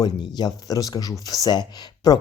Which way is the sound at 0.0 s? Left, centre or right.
Left.